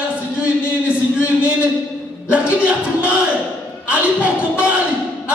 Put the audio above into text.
Sijui nini, sijui nini, lakini hatimaye alipokubali.